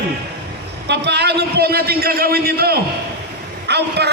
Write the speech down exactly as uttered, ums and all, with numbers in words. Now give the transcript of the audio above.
Papaano po natin gagawin ito? Ang para